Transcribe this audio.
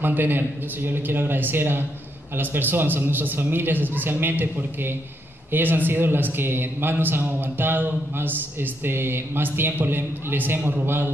Mantener. Por eso yo le quiero agradecer a las personas, a nuestras familias especialmente, porque ellas han sido las que más nos han aguantado, más tiempo les hemos robado.